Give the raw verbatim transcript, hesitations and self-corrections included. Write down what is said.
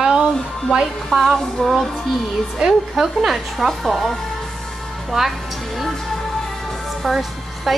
Wild White Cloud World Teas. Oh, coconut truffle. Black tea. Sparse, spicy.